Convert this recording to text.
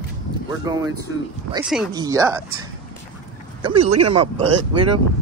We're going to, I saying yacht. Don't be looking at my butt, weirdo.